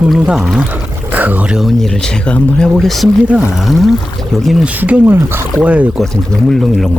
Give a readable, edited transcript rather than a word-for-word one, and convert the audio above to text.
그 어려운 일을 제가 한번 해보겠습니다. 여기는 수경을 갖고 와야 될 것 같은데 너무 일렁일렁.